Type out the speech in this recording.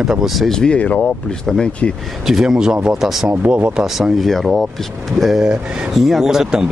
A vocês, Vieirópolis também, que tivemos uma votação, uma boa votação em Vieirópolis. Também.